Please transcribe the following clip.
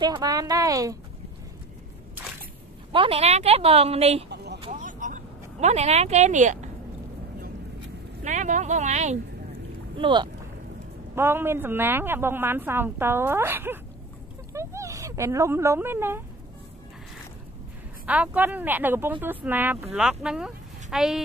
ទះបានដែរ។ បោះអ្នកណាគេបងនេះ? បោះអ្នកណាគេនេះណាបង? បងឯងនោះ បងមានសំណាង បងបានសោម៉ូតូ មិនលុំលុំទេណា។ អរគុណអ្នកដែលកំពុងទស្សនាប្លុកហ្នឹងហើយ។